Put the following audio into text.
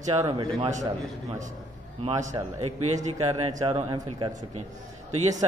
चारों बेटे माशाअल्लाह माशाअल्लाह माशाअल्लाह, एक PhD कर रहे हैं, चारों MPhil कर चुके हैं। तो ये।